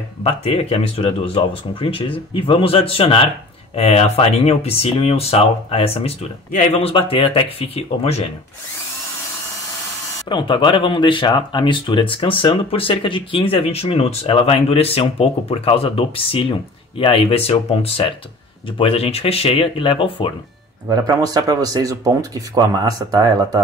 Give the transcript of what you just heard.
Bater aqui a mistura dos ovos com cream cheese e vamos adicionar a farinha, o psyllium e o sal a essa mistura. E aí vamos bater até que fique homogêneo. Pronto, agora vamos deixar a mistura descansando por cerca de 15 a 20 minutos. Ela vai endurecer um pouco por causa do psyllium e aí vai ser o ponto certo. Depois a gente recheia e leva ao forno. Agora para mostrar para vocês o ponto que ficou a massa, tá? Ela tá